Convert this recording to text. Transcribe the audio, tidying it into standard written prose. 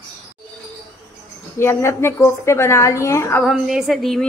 ये हमने अपने कोफ्ते बना लिए हैं। अब हमने इसे धीमी